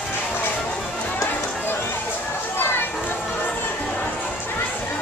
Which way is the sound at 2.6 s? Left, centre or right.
Left.